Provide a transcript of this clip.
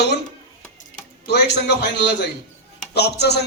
जाऊन तो एक संघ फायनलला जाईल. टॉपचा संघ.